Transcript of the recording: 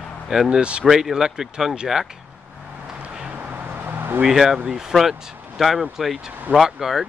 And this great electric tongue jack. We have the front diamond plate rock guard.